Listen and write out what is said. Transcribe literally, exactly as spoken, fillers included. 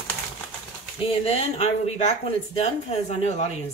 And then I will be back when it's done, because I know a lot of you